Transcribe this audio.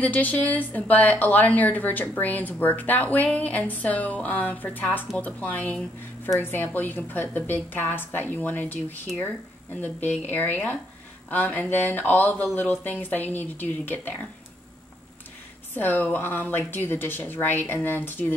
The dishes, but a lot of neurodivergent brains work that way. And so for task multiplying, for example, you can put the big task that you want to do here in the big area, and then all the little things that you need to do to get there. So like do the dishes, right? And then to do the